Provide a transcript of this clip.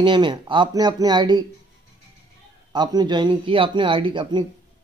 में आपने अपनी आईडी, आपने ज्वाइनिंग की, आपने आईडी अपनी।